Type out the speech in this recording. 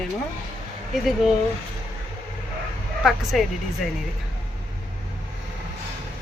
నేను ఇదిగో పక్క సైడ్ డిజైన్ ఇది.